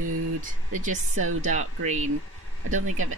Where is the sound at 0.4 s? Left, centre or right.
Right.